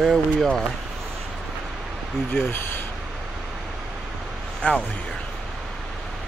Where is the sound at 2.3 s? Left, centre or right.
Left.